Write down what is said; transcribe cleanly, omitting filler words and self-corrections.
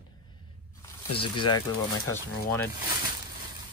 This is exactly what my customer wanted.